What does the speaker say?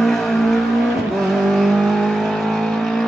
(no speech)